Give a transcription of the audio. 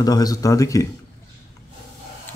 Dá o resultado aqui.